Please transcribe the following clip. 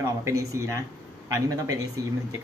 ออกมาเป็น AC นะ อันนี้มันต้องเป็น AC มันถึงจะ